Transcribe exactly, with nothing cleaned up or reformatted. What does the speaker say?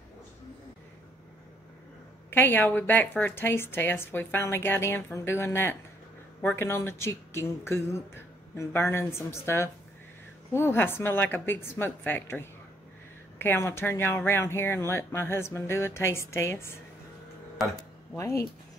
Okay, y'all, we're back for a taste test. We finally got in from doing that, working on the chicken coop and burning some stuff. Ooh, I smell like a big smoke factory. Okay, I'm gonna turn y'all around here and let my husband do a taste test. Wait.